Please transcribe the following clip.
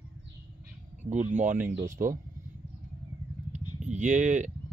Good morning दोस्तों, ये।